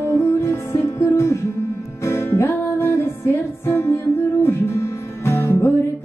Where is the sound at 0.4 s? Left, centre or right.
Left.